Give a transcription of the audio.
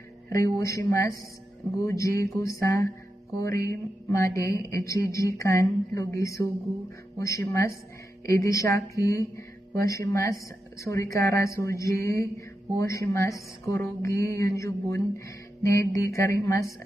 Riwo shimasu. Guji kusa kore made ichiji kan rokusugu wo shimasu. Idishaki wa shimasu. Sorikara soji wo shimasu. Kurogi yonjubun ne de karimasu.